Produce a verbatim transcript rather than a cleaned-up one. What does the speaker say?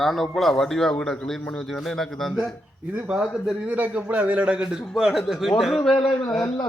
நான் இவ்வளோ வடிவா வீடை க்ளீன் பண்ணி வச்சுக்கோன்னா எனக்கு தான் தெரியும். இது பார்க்க தெரியுது எனக்கு எப்படி வேலை நடக்கட்டு சும்மா நடந்த வீட்டை. ஒரு வேலை இல்லை, நல்லா.